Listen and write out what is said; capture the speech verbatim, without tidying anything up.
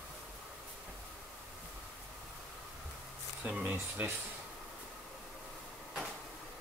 洗面室です。